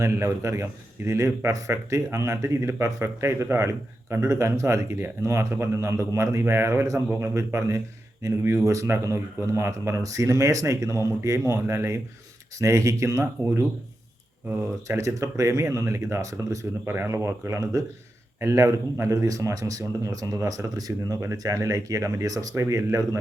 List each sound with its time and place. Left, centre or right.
0.0 s a man's voice: right
14.8 s a man's voice: right
16.8 s a man's voice: right